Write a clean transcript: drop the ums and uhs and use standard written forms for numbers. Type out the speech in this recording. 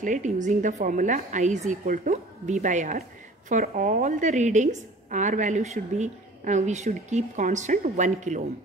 Using the formula I is equal to V by R. For all the readings, R value should be, we should keep constant 1 kilo ohm.